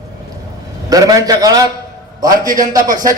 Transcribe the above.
दरम्यानच्या काळात भारतीय जनता पक्षाच्या.